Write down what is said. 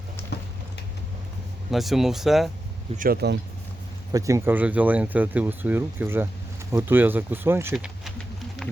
На цьому все. Дівчата, Фатімка вже взяла ініціативу в свої руки, вже готує закусончик.